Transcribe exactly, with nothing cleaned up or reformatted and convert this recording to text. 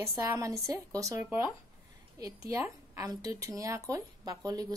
কেঁচা আম আনিছে গছৰ পৰা। এতিয়া আমটো ধুনীয়াকৈ বাকলি।